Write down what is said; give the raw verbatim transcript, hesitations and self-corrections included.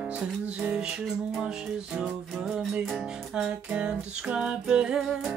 Sensation washes over me, I can't describe it.